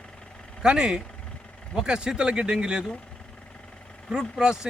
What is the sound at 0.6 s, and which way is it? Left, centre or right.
Speech, right.